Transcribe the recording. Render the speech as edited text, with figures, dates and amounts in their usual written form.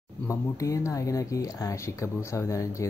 മമ്മൂട്ടിയെ നായകനാക്കി ആഷിഖ് അബു സംവിധാനം ചെയ്ത.